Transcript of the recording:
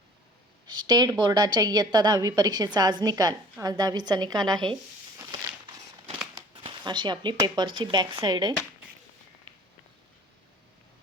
State बोर्डाच्या इयत्ता 10वी परीक्षेचा आज निकाल. आज 10वीचा निकाल आहे. अशी आपली पेपरची बॅक साईड आहे.